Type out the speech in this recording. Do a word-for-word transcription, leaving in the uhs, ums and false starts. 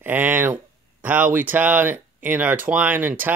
And how we tie it in our twine and tie.